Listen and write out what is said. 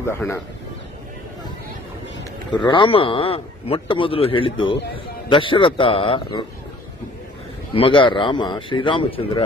ಹಣ. ರಾಮ ಮೊಟ್ಟ ಮೊದಲು ಹೇಳಿದ್ದು ದಶರಥ ಮಗ ರಾಮ, ಶ್ರೀರಾಮಚಂದ್ರ.